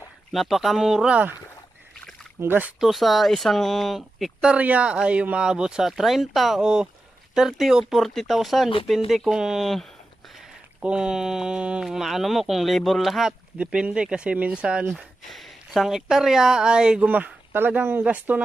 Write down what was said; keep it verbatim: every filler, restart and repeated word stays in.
Napakamura. Ang gasto sa isang ektarya ay umaabot sa thirty o thirty o forty thousand, depende kung kung maano mo, kung labor lahat, depende kasi minsan isang ektarya ay guma talagang gasto na.